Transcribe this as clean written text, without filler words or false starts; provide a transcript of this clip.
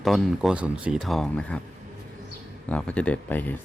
ต้นโกสุนสีทองนะครับ เราก็จะเด็ดไป